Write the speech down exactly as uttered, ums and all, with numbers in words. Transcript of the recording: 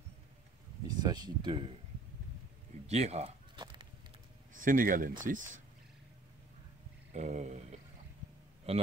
Il s'agit de Guiera senegalensis, euh, un